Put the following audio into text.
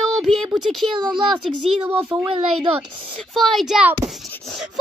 Will be able to kill the last Xenomorph or will they not? Find out.